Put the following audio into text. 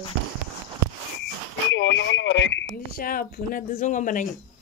Ndi hone vhone vha right. Ndi sharp na ḓi songo amba na nnyi?